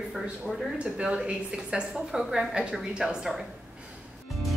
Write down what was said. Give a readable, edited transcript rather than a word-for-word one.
First order to build a successful program at your retail store.